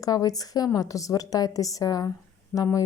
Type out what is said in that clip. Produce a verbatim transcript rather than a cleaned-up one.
Цікавить схема, то звертайтеся на мою.